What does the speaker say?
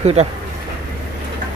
Khưt ah.